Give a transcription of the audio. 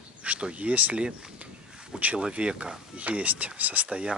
Что если у человека есть состояние